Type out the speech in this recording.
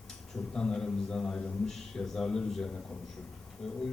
Çoktan aramızdan ayrılmış yazarlar üzerine konuşurduk. Ve o